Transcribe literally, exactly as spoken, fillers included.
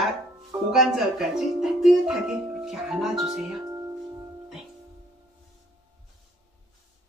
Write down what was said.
고관절까지 따뜻하게 이렇게 안아주세요. 네.